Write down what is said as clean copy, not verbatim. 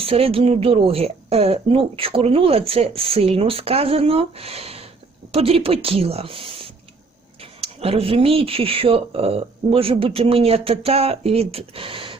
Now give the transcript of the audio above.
Середину дороги. Ну, чкурнула — це сильно сказано, подріпотіла. Розуміючи, що може бути мені атата від.